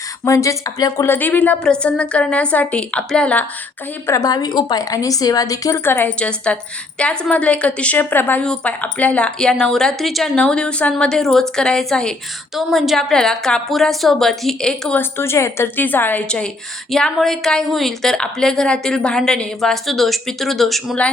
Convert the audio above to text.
म्हणजेच आपल्या कुलदेवीला प्रसन्न करण्यासाठी आपल्याला काही प्रभावी उपाय आणि सेवा देखील करायचे असतात. त्याचमधला एक अतिशय प्रभावी उपाय आपल्याला या नवरात्रीच्या 9 दिवसांमध्ये रोज करायचा आहे, तो म्हणजे आपल्याला कापुरासोबत ही एक वस्तू जी आहे तर ती जाळायची आहे. यामुळे काय होईल तर आपल्या घरातील भांडणे, वास्तुदोष, पितृदोष, मुलांच्या